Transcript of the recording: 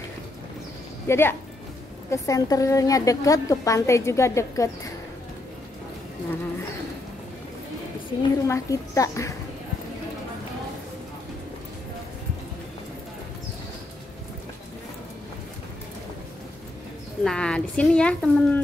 Jadi ke senternya deket, ke pantai juga deket. Nah, di sini rumah kita. Nah, di sini ya teman.